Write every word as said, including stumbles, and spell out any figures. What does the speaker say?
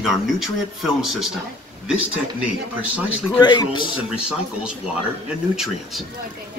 Our nutrient film system. This technique precisely Grapes. Controls and recycles water and nutrients.